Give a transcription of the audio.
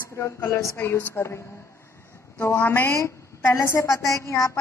Crayon colours का use कर रही हूँ। तो हमें पहले से पता है कि यहाँ पर।